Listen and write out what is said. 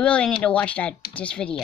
Really need to watch this video.